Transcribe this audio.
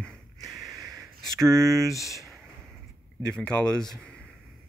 Screws, different colors.